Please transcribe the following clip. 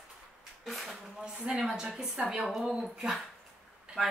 Questa forma. Se ne mangia che sta via uovo cucchio. Vai.